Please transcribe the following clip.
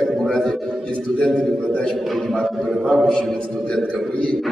Всякому разі, і студент, і викладач повинні мати перевагу, що він студент КПІ.